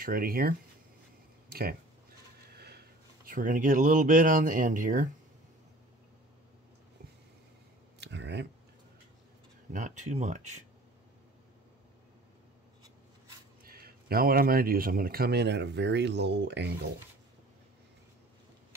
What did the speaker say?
Ready here? Okay. So we're going to get a little bit on the end here. All right. Not too much. Now what I'm going to do is I'm going to come in at a very low angle.